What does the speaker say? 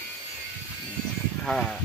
ถ้า